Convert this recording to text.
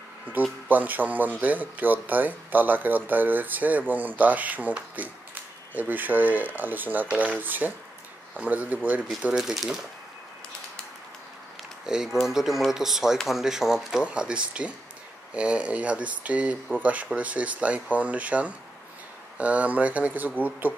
দুধ পান সম্বন্ধে একটি অধ্যায়, তালাকের অধ্যায় রয়েছে এবং দাস মুক্তি এ বিষয়ে আলোচনা করা হয়েছে। আমরা যদি বইয়ের ভিতরে দেখি, এই গ্রন্থটি মূলত 6 খণ্ডে সমাপ্ত হাদিসটি। এই হাদিসটি প্রকাশ করেছে ইসলামিক ফাউন্ডেশন। আমরা এখানে কিছু গুরুত্বপূর্ণ